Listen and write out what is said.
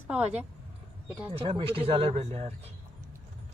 পাওয়া যায়। এটা হচ্ছে মিষ্টি জলের বেলে আর কি।